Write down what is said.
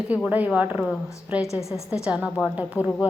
కూడా ఈ water spray చేసేస్తే చాలా బాగుంటాయి పురుగు.